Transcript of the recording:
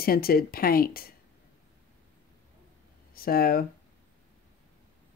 Tinted paint. So.